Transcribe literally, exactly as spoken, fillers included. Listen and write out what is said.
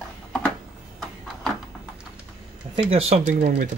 I think there's something wrong with the